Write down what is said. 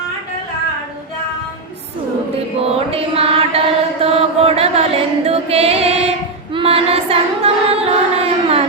మాటలాడుదాం. సూటిపోటి మాటలతో గొడవలెందుకే? మన సంఘంలోనే.